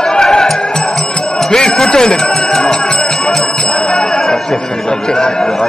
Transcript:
Please కూర్చోండి.